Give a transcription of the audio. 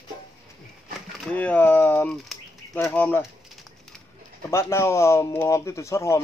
Thì đây hòm này. Các bạn nào mua hòm thì tôi xuất hòm.